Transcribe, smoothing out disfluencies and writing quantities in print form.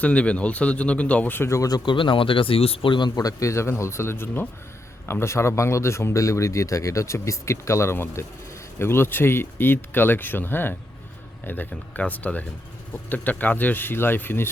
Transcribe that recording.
নেবেন হোলসেলের জন্য কিন্তু অবশ্যই যোগাযোগ করবেন। আমাদের কাছে ইউজ পরিমাণ প্রোডাক্ট পেয়ে যাবেন হোলসেলের জন্য। আমরা সারা বাংলাদেশ হোম ডেলিভারি দিয়ে থাকি। এটা হচ্ছে বিস্কিট কালারের মধ্যে। এগুলো হচ্ছে ঈদ কালেকশন। হ্যাঁ, এই দেখেন কাজটা দেখেন, প্রত্যেকটা কাজের সেলাই ফিনিশ।